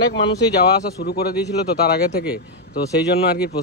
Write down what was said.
অনেক মানুষই যাওয়া আসা শুরু করে দিয়েছিল তো তার আগে থেকে, তো সেই জন্য আর কি।